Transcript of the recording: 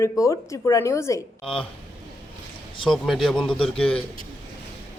Report, Tripura news 8। সব media বন্ধুদেরকে।